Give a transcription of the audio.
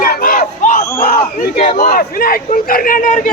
Vinay Kulkarni ಅಣ್ಣವ್ರಿಗೆ.